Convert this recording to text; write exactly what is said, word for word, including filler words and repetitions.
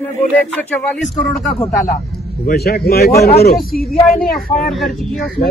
में बोले एक सौ चौवालीस करोड़ का घोटाला। वैशाख माइक ऑन करो। C B I ने F I R दर्ज की है उसमें।